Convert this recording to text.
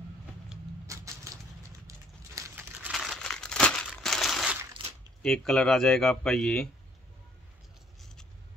एक कलर आ जाएगा आपका ये।